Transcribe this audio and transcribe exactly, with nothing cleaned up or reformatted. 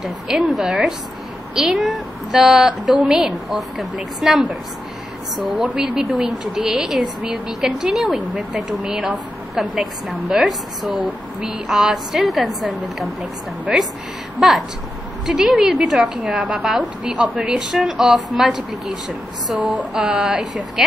Inverse in the domain of complex numbers. So what we'll be doing today is we'll be continuing with the domain of complex numbers. So we are still concerned with complex numbers, but today we'll be talking about the operation of multiplication. So uh, if you have guessed,